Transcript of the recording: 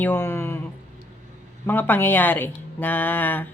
Yung mga pangyayari na.